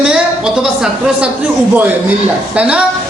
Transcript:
মেয়ে অথবা ছাত্র ছাত্রী উভয়ে মিল্লা, তাই না?